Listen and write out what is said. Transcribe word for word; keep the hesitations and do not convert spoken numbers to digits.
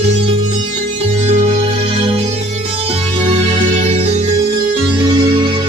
(no speech)